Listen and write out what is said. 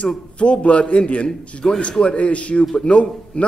A full-blood Indian. She's going to school at ASU, but none